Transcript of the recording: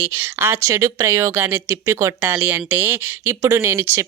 ఆ చెడు ప్రయోగాన్ని తిప్పికొట్టాలి అంటే ఇప్పుడు నేను